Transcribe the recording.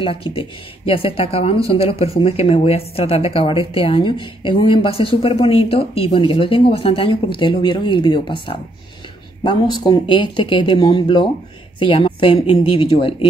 La quité. Ya se está acabando, son de los perfumes que me voy a tratar de acabar este año. Es un envase súper bonito y bueno, ya lo tengo bastante años porque ustedes lo vieron en el video pasado. Vamos con este que es de Montblanc, se llama Femme Individual.